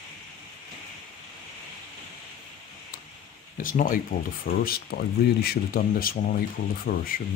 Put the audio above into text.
It's not April the 1st, but I really should have done this one on April the 1st, shouldn't